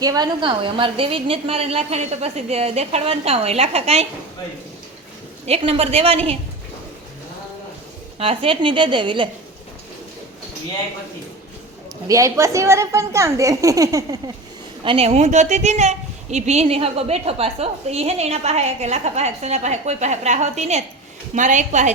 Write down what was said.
કહેવાનું કાં હોય? અમારે દેવી જ ને મારે લાખાને તો પછી દેખાડવાનું કાં હોય? લાખા કાંઈ એક નંબર દેવાની હે. હા, શેઠની દે દેવી લે. વ્યાય પછી વરે પણ કામ દેવી. અને હું ધોતી હતી ને એ ભીની હગો બેઠો પાછો, તો એ હે ને એના પાસે કે લાખા પાસે, સોના પાસે, કોઈ પાસે પ્રાહ હતી ને મારા એક પાસે.